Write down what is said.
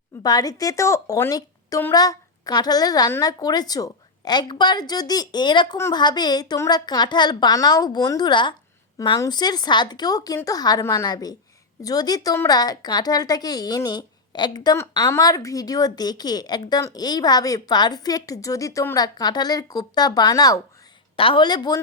বাড়িতে তো অনেক তোমরা কাঁঠালের রান্না করেছো, একবার যদি এরকমভাবে তোমরা কাঁঠাল বানাও বন্ধুরা, মাংসের স্বাদকেও কিন্তু হার মানাবে। যদি তোমরা কাঁঠালটাকে এনে একদম আমার ভিডিও দেখে একদম এইভাবে পারফেক্ট যদি তোমরা কাঁঠালের কোপ্তা বানাও, তাহলে।